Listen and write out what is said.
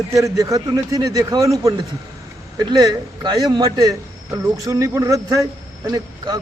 અત્યારે દેખાતું નથી ને દેખાવાનું પણ નથી. એટલે કાયમ માટે આ લોકસુનની પણ રદ થાય અને.